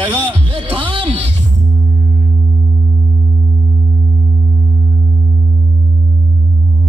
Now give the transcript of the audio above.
ले थाम।